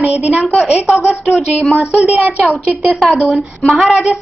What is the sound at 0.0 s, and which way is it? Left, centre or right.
Speech, right.